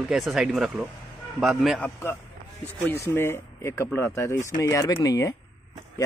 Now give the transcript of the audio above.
के ऐसा साइड में रख लो। बाद में आपका इसको इसमें एक कपलर आता है, तो इसमें एयरबैग नहीं है।